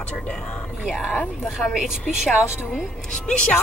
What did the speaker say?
Rotterdam. Ja, we gaan weer iets speciaals doen. Speciaal?